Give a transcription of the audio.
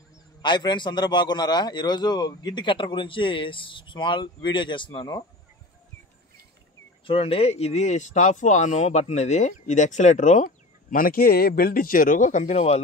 Hi friends, అందరూ బాగున్నారా? ఈరోజు గిడ్డి కట్టర్ గురించి స్మాల్ వీడియో చేస్తున్నాను. చూడండి, ఇది staff on button, ఇది ఎక్సలేటరు. మనకి బెల్ట్ ఇచ్చారు కంపెనీ వాళ్ళు.